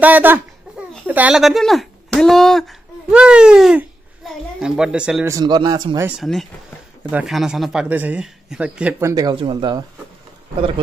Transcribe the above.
यता यता यता हेलो गरिदिउ न। हेलो। हामी बर्थडे सेलिब्रेसन गर्न आएको छौँ गाइस। अनि यता खानासाना पाक्दैछ कि, यता केक पनि देखाउँछु मैले त अब। कता।